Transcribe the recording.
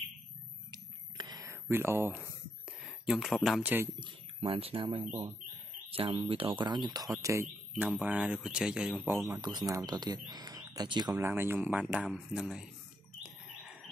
វាល្អខ្ញុំធ្លាប់ដាំចេកប្រហែលឆ្នាំហើយបងប្អូនចាំវីដេអូក្រោយខ្ញុំថតចេកណាំវ៉ាឬក៏ចេកអីបងប្អូនបានទស្សនាបន្តទៀតដែលជាកម្លាំងដែលខ្ញុំបានដាំហ្នឹងហើយ។